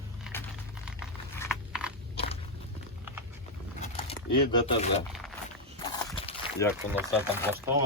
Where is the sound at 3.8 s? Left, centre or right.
Centre.